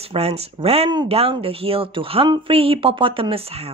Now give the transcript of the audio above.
Friends ran down the hill to Humphrey Hippopotamus' house.